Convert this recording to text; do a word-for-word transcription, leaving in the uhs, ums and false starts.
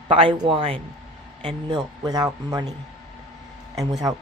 Buy wine and milk without money and without.